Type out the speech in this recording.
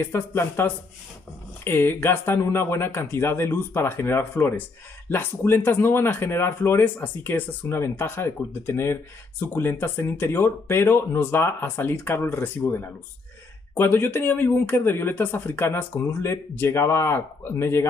Estas plantas gastan una buena cantidad de luz para generar flores. Las suculentas no van a generar flores, así que esa es una ventaja de tener suculentas en interior, pero nos va a salir caro el recibo de la luz. Cuando yo tenía mi búnker de violetas africanas con luz LED, me llegaba